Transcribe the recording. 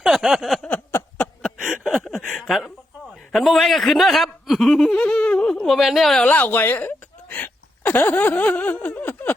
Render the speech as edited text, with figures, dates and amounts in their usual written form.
คันบ่ไหวก็ขึ้นเด้อครับ บ่แม่นแนวแล้วเล่าข่อย